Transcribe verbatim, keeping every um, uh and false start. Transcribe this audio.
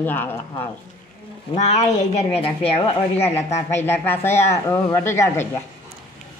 Na ai ider beda pia o diga lata paila pasaya o wadiga goja.